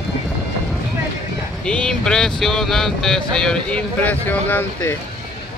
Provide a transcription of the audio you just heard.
Impresionante, señor, impresionante.